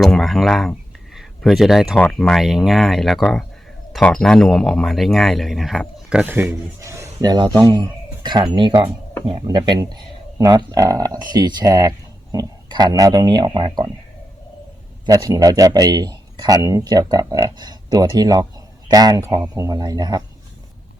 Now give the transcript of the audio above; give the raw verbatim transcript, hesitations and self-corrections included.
ลงมาข้างล่าง เพื่อจะได้ถอดใหม่ง่าย แล้วก็ ถอดหน้านวมออกมาได้ง่ายเลยนะครับ ก็คือ เดี๋ยวเราต้องขันนี่ก่อนเนี่ยมันจะเป็น น็อต สี่แฉก ขันเอาตรงนี้ออกมาก่อน แล้วถึงเราจะไปขันเกี่ยวกับตัวที่ล็อกก้านคอพวงมาลัยนะครับ